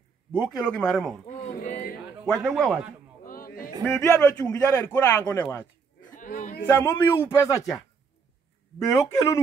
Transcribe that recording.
Bo okelo gi mare moro. Wachna wuo awacha. Maybe adwa chung' gi jarer koro ango ne wach. Sama omiyou pesa cha, be okelonu.